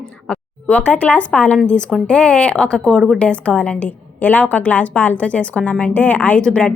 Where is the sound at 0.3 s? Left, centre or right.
Left.